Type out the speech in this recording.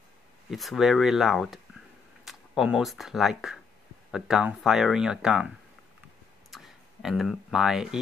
It's very loud, almost like a gun firing a gun. And my